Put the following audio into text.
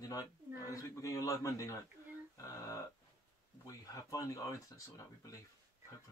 Night. No. This week we're going to go live Monday night. Yeah. We have finally got our internet sorted out, we believe. Hopefully.